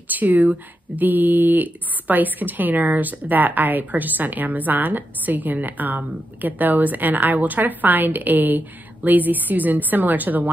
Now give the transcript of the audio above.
To the spice containers that I purchased on Amazon, so you can get those. And I will try to find a Lazy Susan similar to the one.